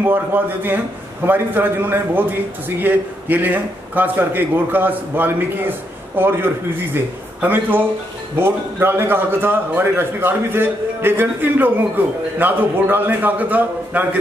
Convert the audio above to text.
मुबारकबाद देते हैं। हमारी तरह जिन्होंने बहुत ही तसीहे झेले हैं, खास करके गोरखास, वाल्मीकि और जो रिफ्यूजीज थे। हमें तो वोट डालने का हक था, हमारे राशन कार्ड भी थे, लेकिन इन लोगों को ना तो वोट डालने का हक था, ना।